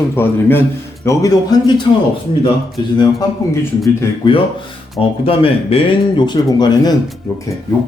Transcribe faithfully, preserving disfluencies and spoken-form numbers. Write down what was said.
좀 도와드리면 여기도 환기창은 없습니다. 대신에 환풍기 준비되어 있고요. 어, 그 다음에 메인 욕실 공간에는 이렇게 욕